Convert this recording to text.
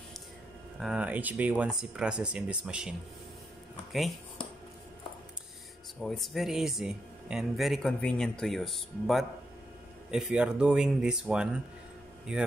HbA1c process in this machine. Okay, so it's very easy and very convenient to use, but if you are doing this one, you have